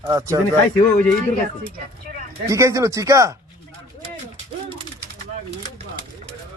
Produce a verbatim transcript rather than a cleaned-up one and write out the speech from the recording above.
আচ্ছা। খাইছে ওই যে ইঁদুর খাইছে। কি খাইছিল? চিকা।